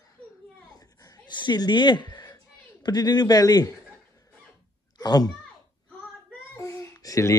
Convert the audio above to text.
Silly. Put it in your belly. Silly.